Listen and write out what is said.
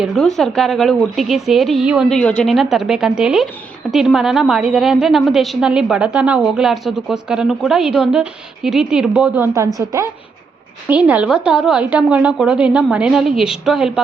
ಎರಡೂ ಸರ್ಕಾರಗಳು ಒಟ್ಟಿಗೆ ಸೇರಿ ಈ ಒಂದು ಯೋಜನೆನ ತರಬೇಕಂತೇಳಿ ತೀರ್ಮಾನನ ಮಾಡಿದ್ದಾರೆ. ಅಂದರೆ ನಮ್ಮ ದೇಶದಲ್ಲಿ ಬಡತನ ಹೋಗಲಾಡ್ಸೋದಕ್ಕೋಸ್ಕರನೂ ಕೂಡ ಇದೊಂದು ಈ ರೀತಿ ಇರ್ಬೋದು ಅಂತ ಅನಿಸುತ್ತೆ. ಈ 46 ಐಟಮ್ಗಳನ್ನ ಕೊಡೋದ್ರಿಂದ ಮನೆಯಲ್ಲಿ ಎಷ್ಟೋ ಹೆಲ್ಪ್.